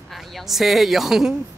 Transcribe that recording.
아, 영. 세영.